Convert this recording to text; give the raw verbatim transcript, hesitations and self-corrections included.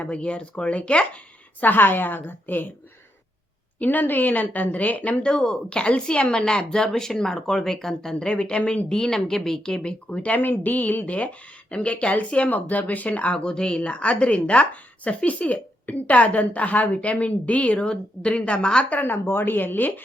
ಬಗೆಹರಿಸ್ಕೊಳ್ಳಿಕ್ಕೆ ಸಹಾಯ ಆಗುತ್ತೆ. ಇನ್ನೊಂದು ಏನಂತಂದರೆ, ನಮ್ಮದು ಕ್ಯಾಲ್ಸಿಯಮನ್ನು ಅಬ್ಸಾರ್ಬೇಷನ್ ಮಾಡ್ಕೊಳ್ಬೇಕಂತಂದರೆ ವಿಟಮಿನ್ ಡಿ ನಮಗೆ ಬೇಕೇ ಬೇಕು. ವಿಟಮಿನ್ ಡಿ ಇಲ್ಲದೆ ನಮಗೆ ಕ್ಯಾಲ್ಸಿಯಂ ಅಬ್ಸಾರ್ಬೇಷನ್ ಆಗೋದೇ ಇಲ್ಲ. ಆದ್ದರಿಂದ ಸಫಿಸಿಯೆಂಟ್ ಆದಂತಹ ವಿಟಮಿನ್ ಡಿ ಇರೋದ್ರಿಂದ ಮಾತ್ರ ನಮ್ಮ ಬಾಡಿಯಲ್ಲಿ.